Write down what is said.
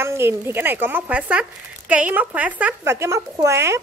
5.000 thì cái này có móc khóa sắt. Cái móc khóa sắt và cái móc khóa.